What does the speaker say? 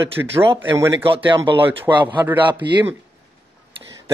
To drop, and when it got down below 1200 RPM,